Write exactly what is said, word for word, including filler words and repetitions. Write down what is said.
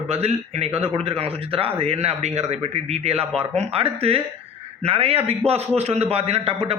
பதில் இன்னைக்கு வந்து கொடுத்துருக்காங்க சுசித்ரா. அது என்ன அப்படிங்கிறதை பற்றி டீட்டெயிலாக பார்ப்போம். அடுத்து நிறைய Bigg Boss host வந்து பார்த்தீங்கன்னா டப்பு டப்பு.